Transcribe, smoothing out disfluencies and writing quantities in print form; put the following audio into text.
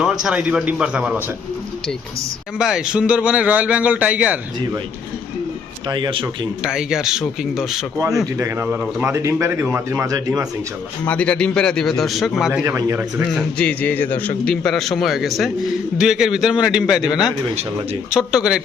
নর ছাড়াই দিবার ডিম পারছে আমার বাসায়। ঠিক আছে ভাই, সুন্দরবনের royal Bengal tiger. জি ভাই, tiger shocking. Tiger shocking দর্শক। কোয়ালিটি দেখেন আল্লাহর রহমতে। মাদি ডিম পেরে দিব, মাদির মাঝে ডিম আছে ইনশাআল্লাহ। মাদিটা ডিম পেরা দিবে দর্শক। মাদি লেঞ্জা ভাঙ্গিয়ে রাখছে দেখছেন। জি জি, এই যে দর্শক ডিম পেরার সময় হয়ে গেছে, দুই একের ভিতরে মনে হয় ডিম পেরা দিবে না? দিবে ইনশাআল্লাহ। জি। ছোট্ট করে।